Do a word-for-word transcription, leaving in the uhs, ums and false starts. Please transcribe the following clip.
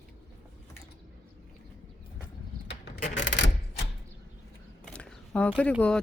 어, 그리고.